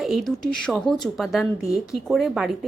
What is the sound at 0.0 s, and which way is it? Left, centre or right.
Speech, centre.